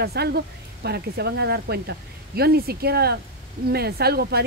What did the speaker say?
Salgo para que se van a dar cuenta. Yo ni siquiera me salgo para